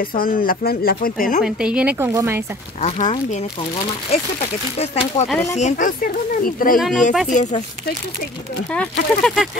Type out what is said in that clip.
Son la fuente, ¿no? La fuente, y viene con goma esa. Ajá, viene con goma. Este paquetito está en 400 y trae 10 piezas. Soy tu seguidora.